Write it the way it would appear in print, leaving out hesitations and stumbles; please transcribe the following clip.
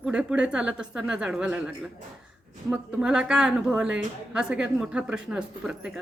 पुढे पुढे चालत असताना जाणवायला लागला. मग तुम्हाला काय अनुभव आलाय, हा सगळ्यात मोठा प्रश्न असतो प्रत्येकाला.